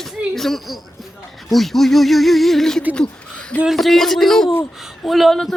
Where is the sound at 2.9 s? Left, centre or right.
Centre.